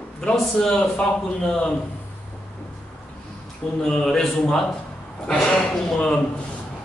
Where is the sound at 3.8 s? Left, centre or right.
Centre.